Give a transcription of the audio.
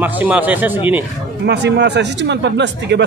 Maksimal cc segini? Maksimal cc cuma 14, 13.